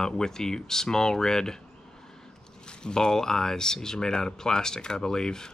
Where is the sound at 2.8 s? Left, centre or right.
Centre.